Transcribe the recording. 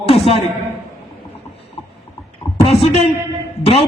ఒక్కసారి ప్రెసిడెంట్.